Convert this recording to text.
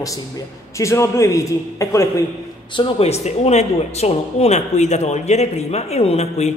Possibile. Ci sono due viti, eccole qui, sono queste, una e due, sono una qui da togliere prima e una qui.